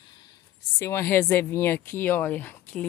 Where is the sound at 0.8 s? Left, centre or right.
Centre.